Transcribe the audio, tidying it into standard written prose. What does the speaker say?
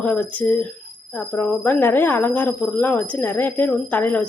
வச்சு அப்புறம் நிறைய அலங்கார பொருள்லாம் வச்சு நிறைய பேர் வந்து தலையில்.